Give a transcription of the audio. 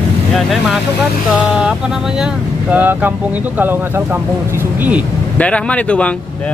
Ya, saya masuk kan ke apa namanya? Ke kampung itu kalau nggak salah kampung Cisugi. Daerah mana itu, Bang?